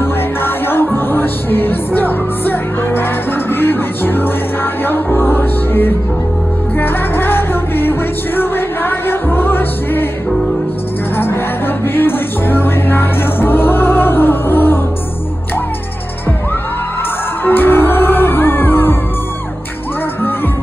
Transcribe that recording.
And all your bullshit. I'd rather be with you and all your bullshit. Girl, I'd rather be with you and all your bullshit. Girl, I'd rather be with you and all your bullshit. Yeah, baby.